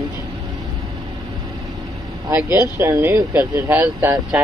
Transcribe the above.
I guess they're new because it has that tag.